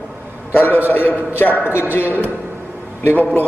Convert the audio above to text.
Kalau saya pecat pekerja 50.